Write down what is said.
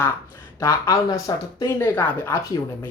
ဒါအာနာဆာတသိန်းနဲ့ကပဲအားဖြည့်ုံနဲ့မ